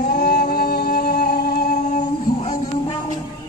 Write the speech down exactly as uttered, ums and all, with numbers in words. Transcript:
Allahu Akbar.